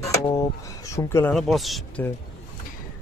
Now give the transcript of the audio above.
Xo'p, шумка larni bosishibdi.